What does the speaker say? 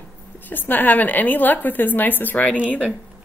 He's just not having any luck with his nicest writing either.